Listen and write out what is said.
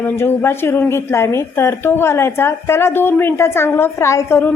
म्हणजे उभा चिरून घेतला मी, तर तो घालायचा. त्याला 2 मिनटं चांगलं फ्राय करून.